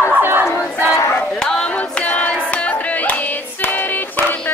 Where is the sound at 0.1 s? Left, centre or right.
Right.